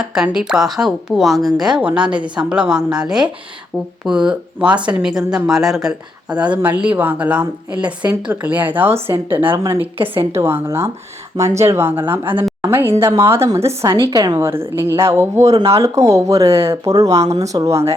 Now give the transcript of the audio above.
கண்டிப்பாக உப்பு வாங்குங்க. 1ஆம் தேதி சம்பளம் வாங்கினாலே உப்பு, வாசனை மிகுந்த மலர்கள், அதாவது மல்லி வாங்கலாம், இல்லை சென்ட் இருக்கு இல்லையா, ஏதாவது சென்ட்டு, நறுமணம் மிக்க சென்ட்டு வாங்கலாம், மஞ்சள் வாங்கலாம். அந்த மாதிரி இந்த மாதம் வந்து சனிக்கிழமை வருது இல்லைங்களா? ஒவ்வொரு நாளுக்கும் ஒவ்வொரு பொருள் வாங்கணும்னு சொல்லுவாங்க.